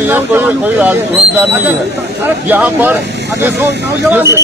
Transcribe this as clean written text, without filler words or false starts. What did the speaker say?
कोई रोजगार नहीं है यहाँ पर। इस।